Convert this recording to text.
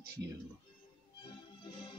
You.